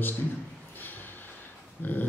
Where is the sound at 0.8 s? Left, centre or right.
Left.